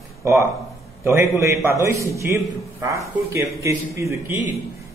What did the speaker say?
Ó, então regulei para 2 centímetros, tá? Por quê? Porque esse piso aqui,